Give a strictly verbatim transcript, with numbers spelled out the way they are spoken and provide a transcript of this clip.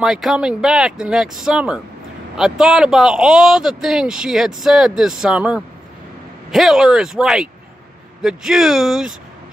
My coming back the next summer. I thought about all the things she had said this summer. Hitler is right. The Jews